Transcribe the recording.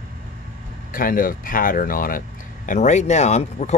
kind of pattern on it. And right now, I'm recording.